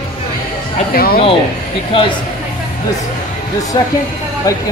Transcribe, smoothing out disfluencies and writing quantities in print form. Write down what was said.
I think no, because the second, like.